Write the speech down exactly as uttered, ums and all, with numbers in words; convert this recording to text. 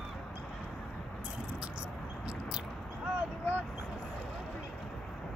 Oh, the rocks are so slippery.